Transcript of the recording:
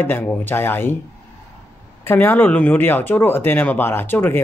တန်ကိုကြားရ၏။ခင်ဗျားတို့လူမျိုးတယောက်ကျုပ်တို့အသင်းထဲမပါတာကျုပ်တကယ်။